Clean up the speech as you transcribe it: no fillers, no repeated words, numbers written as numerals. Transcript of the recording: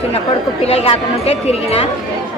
చిన్న కొడుకు పిల్లలు కాకుండా ఉంటే తిరిగిన.